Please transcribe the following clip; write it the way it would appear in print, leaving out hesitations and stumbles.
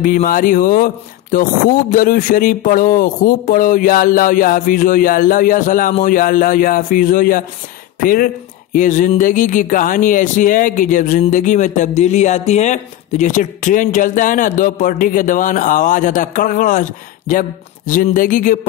बीमारी हो तो खूब दरूद शरीफ पढ़ो, खूब पढ़ो, या अल्लाह या हाफिज़ हो, या अल्लाह या सलाम हो, या अल्लाह या हाफिज़ हो, या। फिर ये ज़िंदगी की कहानी ऐसी है कि जब ज़िंदगी में तब्दीली आती है तो जैसे ट्रेन चलता है ना, दो पटरी के दौरान आवाज़ आता कड़कड़, जब ज़िंदगी के।